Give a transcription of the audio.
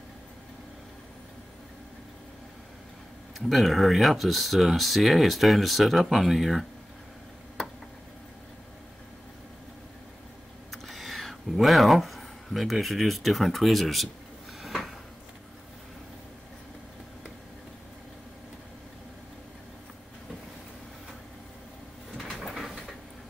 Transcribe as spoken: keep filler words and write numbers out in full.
I better hurry up. This uh, C A is starting to set up on me here. Well, maybe I should use different tweezers.